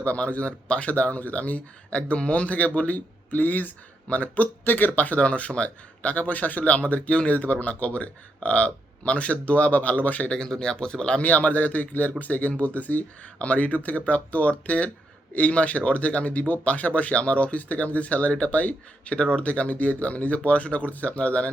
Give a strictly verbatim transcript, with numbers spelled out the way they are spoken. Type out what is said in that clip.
বা মানুষজনের পাশে দাঁড়ানো উচিত। আমি একদম মন থেকে বলি, প্লিজ, মানে প্রত্যেকের পাশে দাঁড়ানোর সময় টাকা পয়সা আসলে আমাদের কেউ নিয়ে যেতে পারবো না কবরে। মানুষের দোয়া বা ভালোবাসা এটা কিন্তু নেওয়া পসিবল। আমি আমার জায়গা থেকে ক্লিয়ার করছি, এগেন বলতেছি, আমার ইউটিউব থেকে প্রাপ্ত অর্থের এই মাসের অর্ধেক আমি দিব, পাশাপাশি আমার অফিস থেকে আমি যে স্যালারিটা পাই সেটার অর্ধেক আমি দিয়ে দিব। আমি নিজে পড়াশোনা করতেছি, আপনারা জানেন।